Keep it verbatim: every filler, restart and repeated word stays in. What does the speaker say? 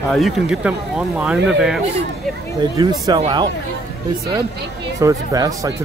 Uh, you can get them online in advance. They do sell out, they said. So it's best. Like.